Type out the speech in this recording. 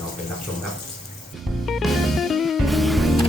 เราไปรับชมครับ